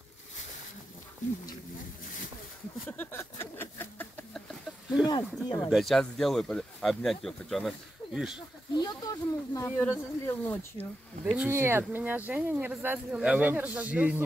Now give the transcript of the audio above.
Меня сделай. Да сейчас сделаю, обнять ее хочу. Она, видишь? Ее тоже можно. Ты ее разозлил ночью. Да нет, меня Женя не разозлил. Я Меня Женя разозлил. вообще не.